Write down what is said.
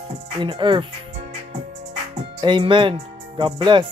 in earth. Amen. God bless.